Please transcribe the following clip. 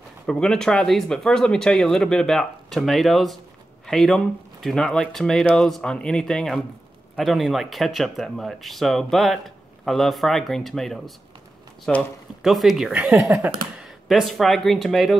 But we're going to try these. But first, let me tell you a little bit about tomatoes. Hate them. Do not like tomatoes on anything. I don't even like ketchup that much. But I love fried green tomatoes. So go figure. Best fried green tomatoes.